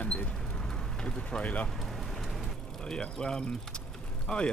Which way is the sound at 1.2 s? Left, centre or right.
Left.